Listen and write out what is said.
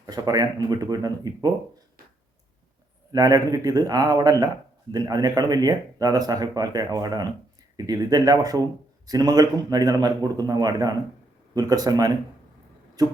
പക്ഷെ പറയാൻ ഒന്ന് വിട്ടുപോയിട്ടുണ്ടായിരുന്നു. ഇപ്പോൾ ലാലേട്ടന് കിട്ടിയത് ആ അവാർഡല്ല, അതിനേക്കാളും വലിയ ദാദാ സാഹേബ് ഫാൽക്കെ അവാർഡാണ് കിട്ടിയത്. ഇതെല്ലാ വർഷവും സിനിമകൾക്കും നടീനടന്മാർക്കും കൊടുക്കുന്ന അവാർഡിലാണ് ദുൽഖർ സൽമാൻ. ചുപ്.